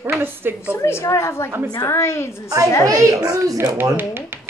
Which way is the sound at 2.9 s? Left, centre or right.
Right.